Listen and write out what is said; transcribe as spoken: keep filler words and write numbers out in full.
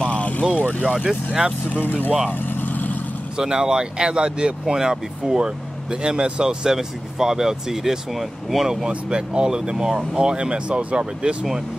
My Lord, y'all, this is absolutely wild. So now, like, as I did point out before, the M S O seven sixty-five L T, this one, one oh one spec, all of them are, all M S Os are, but this one